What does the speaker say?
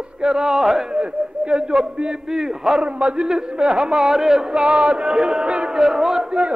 मुस्कुरा है कि जो बीबी हर मजलिस में हमारे साथ फिर फिर के रोती।